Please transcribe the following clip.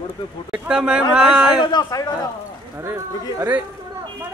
एकता ma'am hi. अरे अरे।